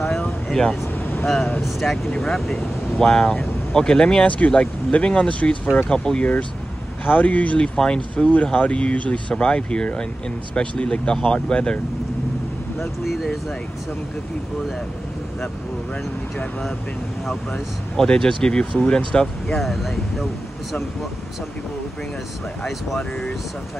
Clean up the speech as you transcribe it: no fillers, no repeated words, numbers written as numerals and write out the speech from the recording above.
And just stack it and wrap it. Wow. Yeah. Okay, let me ask you, like, living on the streets for a couple years, how do you usually find food? How do you usually survive here, and especially like the hot weather? Luckily, there's like some good people that will randomly drive up and help us. Or they just give you food and stuff? Yeah, like some people will bring us like ice waters. Sometimes.